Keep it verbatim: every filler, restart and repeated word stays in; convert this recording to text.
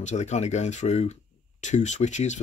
So they're kind of going through two switches for